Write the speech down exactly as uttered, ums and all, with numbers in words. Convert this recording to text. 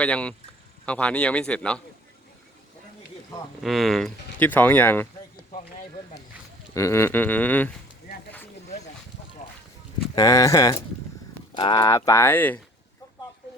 ก็ยังทางพานนี่ยังไม่เสร็จเนาะ อืมคิดท้องยัง อืมอืมอืมอืม อ่า อ่าไป